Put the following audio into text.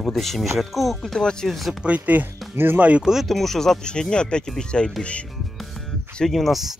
Буде ще міжрядкову культивацію пройти. Не знаю коли, тому що завтрашнього дня опять обіцяють дощі. Сьогодні у нас